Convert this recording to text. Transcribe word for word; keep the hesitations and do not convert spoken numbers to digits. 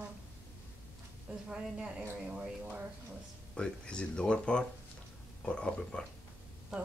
It was right in that area where you were. It was Wait, is it lower part or upper part?